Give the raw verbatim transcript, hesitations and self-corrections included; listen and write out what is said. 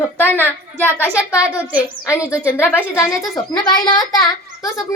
झोपताना जे आकाशात पाहत होते आणि जो चंद्रापाशी जाण्याचं स्वप्न पाहिला होता, तो स्वप्न.